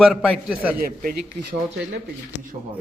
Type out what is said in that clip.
Pint racer. এই যে pedigree সহ চাইলে পেডিগ্রি সহ।